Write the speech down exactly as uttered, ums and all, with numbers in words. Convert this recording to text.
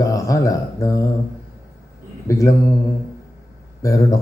Akala na biglang meron.